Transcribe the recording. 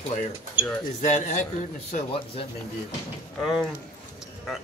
Player. Right. Is that accurate? And if so, what does that mean to you?